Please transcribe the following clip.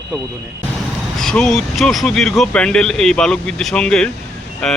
তত্ত্বাবধানে। সুউচ্চ সুদীর্ঘ প্যান্ডেল এই বালক বিদ্যা সংঘের।